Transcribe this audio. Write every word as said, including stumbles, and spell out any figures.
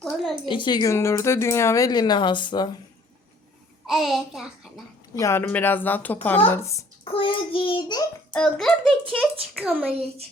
İki gündür de Dünya ve Lina hasta. Evet arkadaşlar. Yarın biraz daha toparlarız. Koyu giydik. Ögü bir çıkamayız.